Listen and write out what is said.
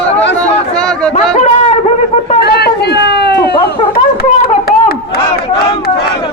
বাঁকুড়ার ভূমিপুত্র ডক্টর সরকার স্বাগতম।